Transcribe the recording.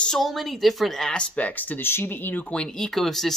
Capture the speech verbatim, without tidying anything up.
So many different aspects to the Shiba Inu coin ecosystem.